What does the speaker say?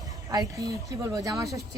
আর কি কি বলবো, জামাই ষষ্ঠী।